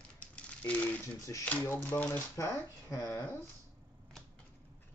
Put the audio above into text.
Agents of S.H.I.E.L.D. bonus pack has